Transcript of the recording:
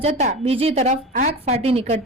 જતા બીજી તરફ આગ ફાટી નીકળતા.